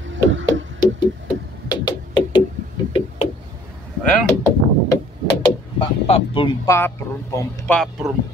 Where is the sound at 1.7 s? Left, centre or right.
Centre.